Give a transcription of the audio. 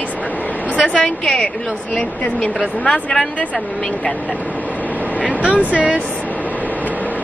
Ustedes saben que los lentes mientras más grandes a mí me encantan. Entonces,